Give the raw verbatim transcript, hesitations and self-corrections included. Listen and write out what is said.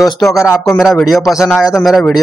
दोस्तों अगर आपको मेरा वीडियो पसंद आया तो मेरा वीडियो।